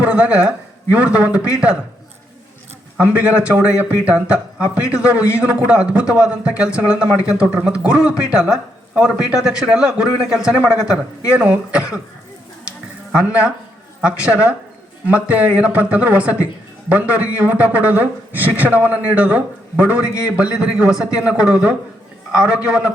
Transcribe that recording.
ಪುರದಾಗ ಇವ್ರದ್ದು ಒಂದು ಪೀಠ ಅದ, ಅಂಬಿಗರ ಚೌಡಯ್ಯ ಪೀಠ ಅಂತ. ಆ ಪೀಠದವರು ಈಗಲೂ ಕೂಡ ಅದ್ಭುತವಾದಂಥ ಕೆಲಸಗಳನ್ನು ಮಾಡ್ಕೊಂತ ಹೊಟ್ರು. ಮತ್ತು ಗುರು ಪೀಠ ಅಲ್ಲ, ಅವರ ಪೀಠಾಧ್ಯಕ್ಷರೆಲ್ಲ ಗುರುವಿನ ಕೆಲಸನೇ ಮಾಡಕತ್ತಾರೆ. ಏನು ಅನ್ನ, ಅಕ್ಷರ, ಮತ್ತೆ ಏನಪ್ಪ ಅಂತಂದ್ರೆ ವಸತಿ. ಬಂದವರಿಗೆ ಊಟ ಕೊಡೋದು, ಶಿಕ್ಷಣವನ್ನು ನೀಡೋದು, ಬಡವರಿಗೆ ಬಲ್ಲಿದರಿಗೆ ವಸತಿಯನ್ನು ಕೊಡೋದು, ಆರೋಗ್ಯವನ್ನು.